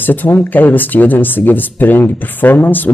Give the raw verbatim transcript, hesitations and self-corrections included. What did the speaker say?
مدرستهم. Cairo students give spring performance.